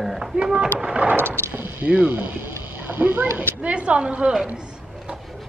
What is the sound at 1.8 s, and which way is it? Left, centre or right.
Speech, right.